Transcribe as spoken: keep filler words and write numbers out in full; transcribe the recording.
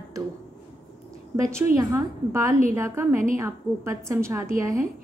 दो। बच्चों, यहाँ बाल लीला का मैंने आपको पद समझा दिया है।